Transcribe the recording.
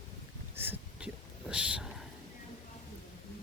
Sitio.